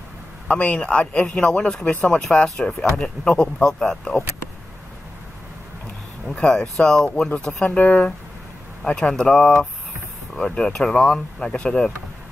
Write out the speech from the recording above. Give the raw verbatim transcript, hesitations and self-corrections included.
I mean, I, if you know, Windows could be so much faster if I didn't know about that, though. Okay, so Windows Defender, I turned it off. Or did I turn it on? I guess I did.